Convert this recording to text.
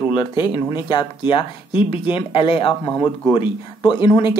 Ruler थे, इन्होंने क्या किया, he became ally of Mahmud Ghori. तो इन्होंने।